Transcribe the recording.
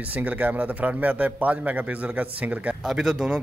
Single camera, तो front में आता है 5 मेगापिक्सल का सिंगल कैमरा। अभी तो दोनों।